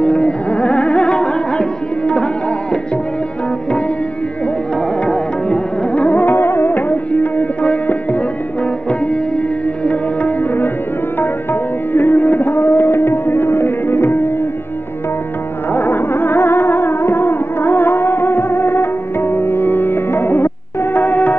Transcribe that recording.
(no speech)